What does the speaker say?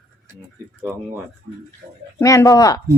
12 งวด แม่นบ่พ่อ